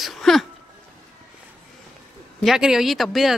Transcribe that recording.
Ya, criollita, olvídate.